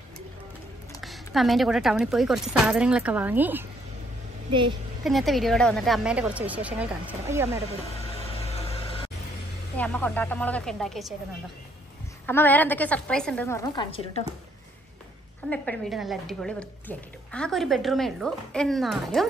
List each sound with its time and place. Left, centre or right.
1.0 s speech: centre
4.5 s a woman's voice: centre
5.0 s speech: centre
8.3 s a sound: centre
9.8 s speech: centre
12.3 s speech: centre
15.5 s speech: centre